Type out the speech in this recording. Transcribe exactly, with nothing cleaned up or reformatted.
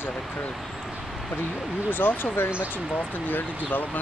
That occurred. But he, he was also very much involved in the early development.